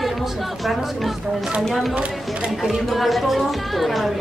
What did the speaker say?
Queremos enfocarnos, hemos estado ensayando y queriendo dar todo para.